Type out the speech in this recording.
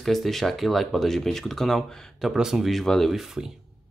Esquece de deixar aquele like para dar de do canal. Até o próximo vídeo, valeu e fui.